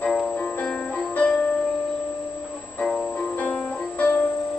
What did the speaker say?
(no speech)